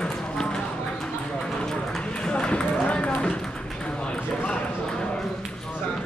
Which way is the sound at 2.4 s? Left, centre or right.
Left.